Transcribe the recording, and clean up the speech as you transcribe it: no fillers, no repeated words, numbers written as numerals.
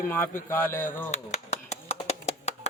మాఫీ కాలేదు.